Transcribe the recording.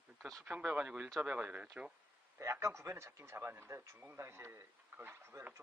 일단 수평 배관이고 일자 배관이라 했죠. 그러니까 약간 구배는 잡긴 잡았는데 준공 당시에 그걸 구배를 좀.